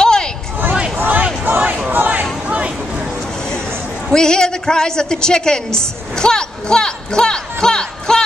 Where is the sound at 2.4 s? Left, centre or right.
Right.